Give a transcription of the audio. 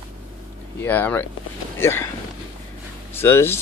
Yeah, I'm right. Yeah. So this is